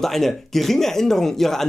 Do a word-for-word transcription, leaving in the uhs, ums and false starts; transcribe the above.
Eine geringe Änderung ihrer